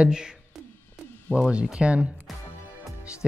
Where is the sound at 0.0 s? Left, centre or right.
Centre.